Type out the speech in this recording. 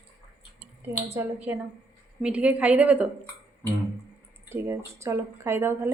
ঠিক আছে, চলো খেয়ে নাও। মিঠিকে খাইয়ে দেবে তো? হুম। ঠিক আছে, চলো খাইয়ে দাও তাহলে।